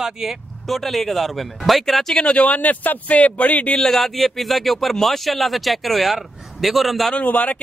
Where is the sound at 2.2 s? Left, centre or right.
Left.